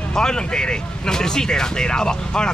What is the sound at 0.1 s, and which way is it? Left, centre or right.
Speech, centre.